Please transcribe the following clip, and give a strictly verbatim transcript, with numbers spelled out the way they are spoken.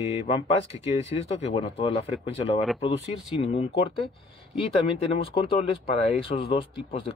Bandpass, ¿qué quiere decir esto? Que bueno, toda la frecuencia la va a reproducir sin ningún corte. Y también tenemos controles para esos dos tipos de